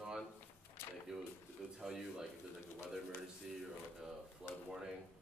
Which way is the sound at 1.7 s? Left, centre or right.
Centre.